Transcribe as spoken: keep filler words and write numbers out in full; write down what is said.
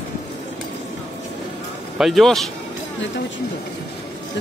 Пойдешь? Но это очень долго.